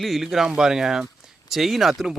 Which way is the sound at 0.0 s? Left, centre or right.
Centre.